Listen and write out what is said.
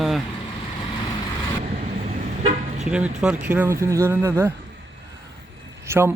Kiremit var. Kiremitin üzerinde de çam.